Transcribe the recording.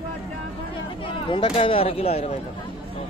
దొండకాయ అరకిలో 20.